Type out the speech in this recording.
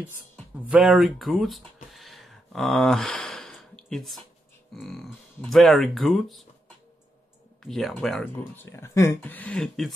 It's very good. It's very good. Yeah, very good. Yeah. It's